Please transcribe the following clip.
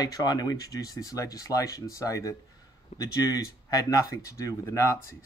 Trying to introduce this legislation, say that the Jews had nothing to do with the Nazis.